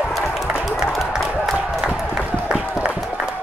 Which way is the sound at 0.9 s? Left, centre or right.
Centre.